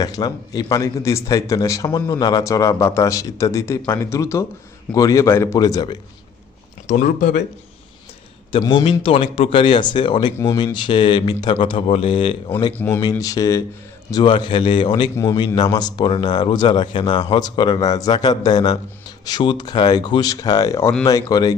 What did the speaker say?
রাখলাম, এই পানির কিন্তু স্থায়িত্ব নেই, সামান্য নাড়াচড়া, বাতাস ইত্যাদিতেই পানি দ্রুত গড়িয়ে বাইরে পড়ে যাবে। তো অনুরূপভাবে তো মুমিন তো অনেক প্রকারই আছে। অনেক মুমিন সে মিথ্যা কথা বলে, অনেক মুমিন সে জুয়া খেলে, অনেক মুমিন নামাজ পড়ে না, রোজা রাখে না, হজ করে না, জাকাত দেয় না, সুদ খায়, ঘুষ খায়, অন্যায় করে।